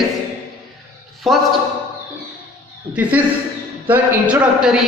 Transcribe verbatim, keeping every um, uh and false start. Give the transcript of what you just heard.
First, this is the introductory.